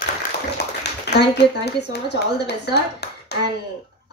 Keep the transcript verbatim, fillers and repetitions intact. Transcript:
Thank you, thank you so much. All the best, sir. And.